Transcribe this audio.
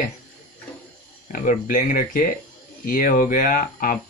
यहाँ पर ब्लैंक रखिए। ये हो गया आप।